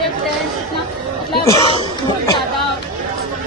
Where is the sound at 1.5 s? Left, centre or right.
Centre.